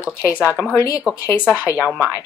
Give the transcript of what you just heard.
個 case 啊，咁佢呢一個 case 咧係有埋。